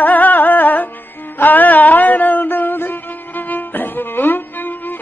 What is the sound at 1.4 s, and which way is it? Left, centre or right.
Music, left.